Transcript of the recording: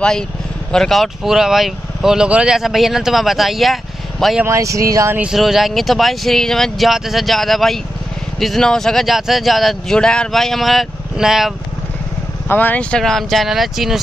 भाई वर्कआउट पूरा भाई फॉलो करो, जैसा भैया ने तुम्हें बताई है भाई। हमारी सीरीज आनी शुरू हो जाएंगी, तो भाई सीरीज में ज़्यादा से ज़्यादा भाई जितना हो सके ज़्यादा से ज़्यादा जुड़ा है। और भाई हमारा नया हमारा इंस्टाग्राम चैनल है चीनू।